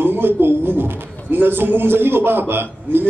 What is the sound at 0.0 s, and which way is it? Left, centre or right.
A man's voice, right.